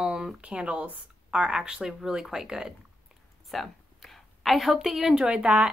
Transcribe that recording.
Candles are actually really quite good. So I hope that you enjoyed that.